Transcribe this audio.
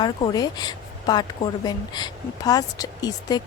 করে পাঠ করবেন। ফার্স্ট।